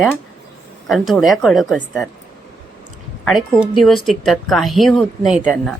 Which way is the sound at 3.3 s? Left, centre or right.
Centre.